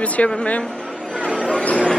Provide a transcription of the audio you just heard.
Here with me.